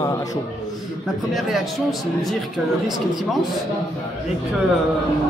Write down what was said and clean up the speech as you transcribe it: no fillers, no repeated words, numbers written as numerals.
À chaud? Ma première réaction, c'est de dire que le risque est immense et que